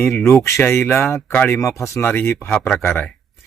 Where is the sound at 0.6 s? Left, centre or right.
Left.